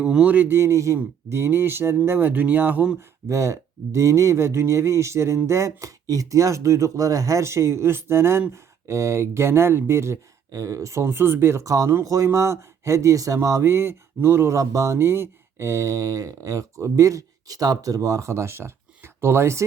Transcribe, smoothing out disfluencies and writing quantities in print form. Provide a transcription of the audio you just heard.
Umuri dinihim, dini işlerinde ve dünyahum ve dini ve dünyevi işlerinde ihtiyaç duydukları her şeyi üstlenen genel bir sonsuz bir kanun koyma, hediye semavi, nuru Rabbani bir kitaptır bu arkadaşlar. Dolayısıyla